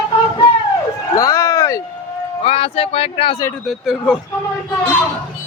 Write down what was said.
নাই, ও আছে, কয়েকটা আছে, একটু ধরতে হইব।